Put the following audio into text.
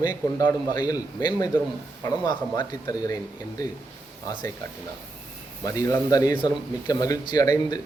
கொண்டாடும் வகையில் மேன்மை தரும் பணமாக மாற்றித் தருகிறேன் என்று ஆசை காட்டினார். மதியிழந்த நீசனும் மிக்க மகிழ்ச்சி அடைந்து.